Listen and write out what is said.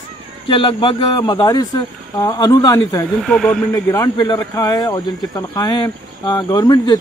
के लगभग मदारिस अनुदानित हैं, जिनको गवर्नमेंट ने ग्रांट पे रखा है और जिनकी तनख्वाहें गवर्नमेंट देती।